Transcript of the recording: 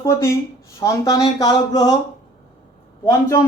বৃহস্পতি সন্তানের কারক গ্রহ, পঞ্চম।